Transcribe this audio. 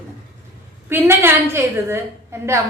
പിന്നെ ഞാൻ ചെയ്തത് എന്റെ